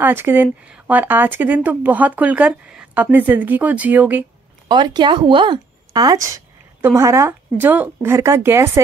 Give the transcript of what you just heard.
आज के दिन, और आज के दिन तुम बहुत खुलकर अपनी जिंदगी को जियोगे। और क्या हुआ, आज तुम्हारा जो घर का गैस है।